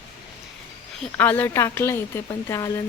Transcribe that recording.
हे आलं टाकलं इथे, पण ते आलं.